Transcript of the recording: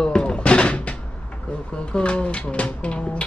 Go, go, go, go, go.